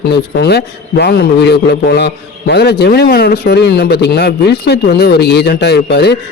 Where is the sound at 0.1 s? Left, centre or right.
Left.